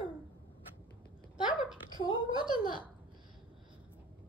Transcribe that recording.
That would be cool, wouldn't it?